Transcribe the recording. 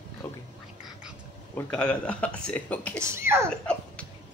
Okay, ஒரு காக்கா தான். சரி, ஓகே.